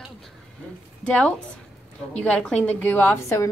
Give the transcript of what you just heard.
Delts, you got to clean the goo off. So